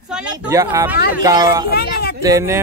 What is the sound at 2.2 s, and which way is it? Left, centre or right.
Speech, centre.